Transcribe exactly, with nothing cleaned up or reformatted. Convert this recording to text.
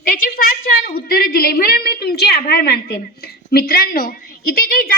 त्याची फार छान उत्तरे दिले, म्हणून मी तुमचे आभार मानते. मित्रांनो, इथे काही.